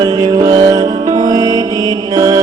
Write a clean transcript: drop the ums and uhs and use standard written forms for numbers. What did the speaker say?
Liwanag mo'y di na.